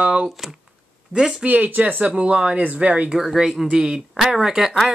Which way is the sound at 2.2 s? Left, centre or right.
Right.